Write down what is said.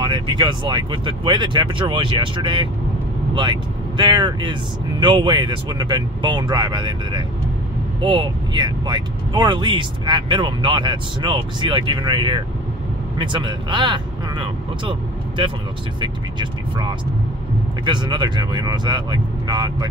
On it because, like, with the way the temperature was yesterday, like, there is no way this wouldn't have been bone dry by the end of the day. Oh, yeah, like, or at least at minimum not had snow. 'Cause see, like, even right here, I mean, some of it, I don't know. Looks a little, definitely looks too thick to be just be frost. Like, this is another example, you notice that? Like, not, like,